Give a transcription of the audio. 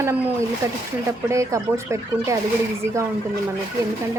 మనము ఇల్లు కట్టించుకునేటప్పుడే కబోర్డ్స్ పెట్టుకుంటే అది కూడా ఈజీగా ఉంటుంది మనకి. ఎందుకంటే.